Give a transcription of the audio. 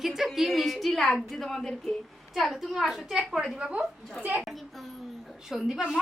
দেখেছো কি মিষ্টি লাগছে তোমাদেরকে। চলো তুমি আসো, চেক করে দি বাবু, চেক। সন্দীপা।